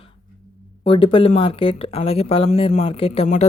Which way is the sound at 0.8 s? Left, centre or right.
Centre.